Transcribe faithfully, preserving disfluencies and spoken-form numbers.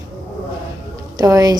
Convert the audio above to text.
তো এই।